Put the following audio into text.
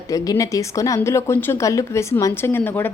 గిన్నె తీసుకొని అందులో కొంచెం కల్లుప్పు వేసి మంచం కింద కూడా.